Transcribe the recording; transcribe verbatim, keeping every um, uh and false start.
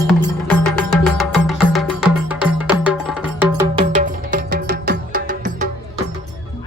(no speech)